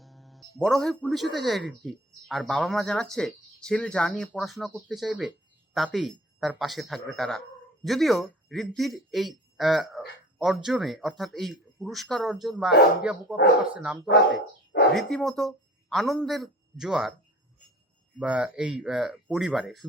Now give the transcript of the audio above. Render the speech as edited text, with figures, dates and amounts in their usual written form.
বড় হয়ে পুলিশ হতে যায় ঋদ্ধি। আর বাবা মা জানাচ্ছে, ছেলে যা নিয়ে পড়াশোনা করতে চাইবে তাতেই তার পাশে থাকবে তারা। যদিও ঋদ্ধির এই অর্জনে, অর্থাৎ এই পুরস্কার অর্জন বা India book of রেকর্ডসে নাম তোলাতে রীতিমতো আনন্দের জোয়ার বা এই পরিবারে।